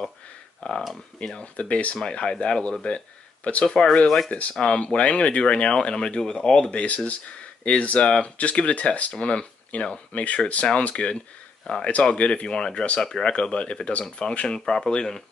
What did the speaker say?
you know, the base might hide that a little bit. But so far I really like this. What I am going to do right now, and I'm going to do it with all the bases, is just give it a test. I want to, you know, make sure it sounds good. It's all good if you want to dress up your Echo, but if it doesn't function properly, then